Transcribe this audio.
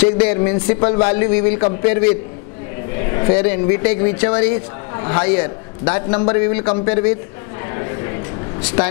Check there, municipal value we will compare with fair rent. We take whichever is higher. That number we will compare with.